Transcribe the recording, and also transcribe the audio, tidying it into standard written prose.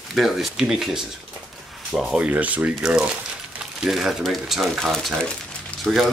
Bentlee, give me kisses. Well, oh, you're a sweet girl. You didn't have to make the tongue contact. So we got a